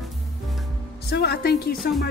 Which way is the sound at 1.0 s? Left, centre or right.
Left.